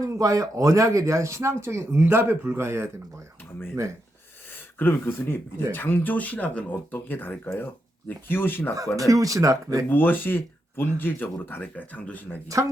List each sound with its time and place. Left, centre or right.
0.0 s speech: right
4.5 s speech: left
9.0 s speech: right
9.9 s speech: left